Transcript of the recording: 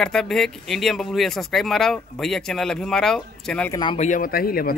कर्तव्य है कि इंडियन बबलू भैया सब्सक्राइब मारो, भैया चैनल अभी मारो, चैनल के नाम भैया बताही, ले बता।